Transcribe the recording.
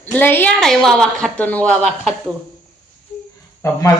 लई याड आहे, वावा खातो न वावा खातो. माझं.